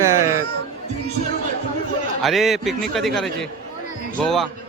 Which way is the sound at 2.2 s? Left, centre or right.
Centre.